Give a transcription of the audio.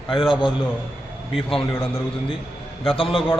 హైదరాబాద్లో బీఫామ్లు ఇవ్వడం జరుగుతుంది. గతంలో కూడా.